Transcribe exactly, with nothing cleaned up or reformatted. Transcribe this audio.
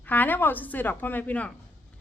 หาแนวเว้าซื่อๆดอกพ่อแม่พี่น้อง